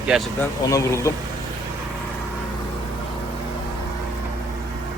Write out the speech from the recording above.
Gerçekten ona vuruldum.